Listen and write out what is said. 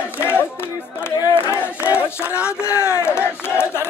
ওই 30 তারিখ, ওই সারা দে।